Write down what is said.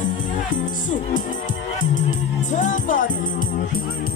Su. Thembani.